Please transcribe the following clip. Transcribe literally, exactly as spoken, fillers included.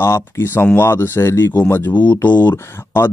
आपकी संवाद शैली को मजबूत और।